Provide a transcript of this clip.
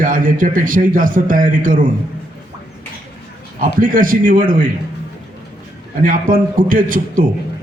याच्यापेक्षाही जास्त तयारी करून आपली कशी निवड होईल आणि आपण कुठे चुकतो.